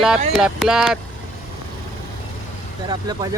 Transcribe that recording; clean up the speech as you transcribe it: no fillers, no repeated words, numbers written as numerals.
Clap clap clap. तर आपल्या.